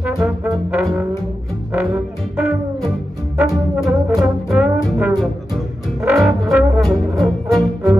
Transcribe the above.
(no speech)